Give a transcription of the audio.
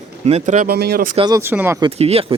Не треба мені розказувати, що нема квитків. Є квитки.